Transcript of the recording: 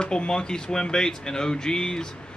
Purple Monkey Swimbaits and OGs.